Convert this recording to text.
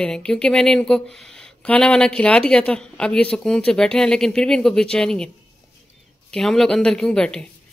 क्योंकि मैंने इनको खाना वाना खिला दिया था, अब ये सुकून से बैठे हैं, लेकिन फिर भी इनको बेचैनी है कि हम लोग अंदर क्यों बैठे।